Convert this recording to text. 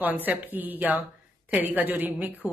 Concept की या theory का जो रीमेक।